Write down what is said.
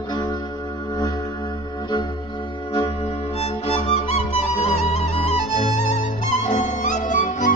(no speech)